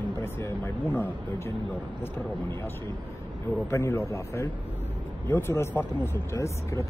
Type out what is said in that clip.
Impresie mai bună belgienilor despre România și europenilor la fel. Eu îți urez foarte mult succes, cred.